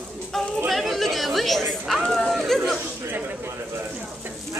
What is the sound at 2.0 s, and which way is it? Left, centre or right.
Speech, centre.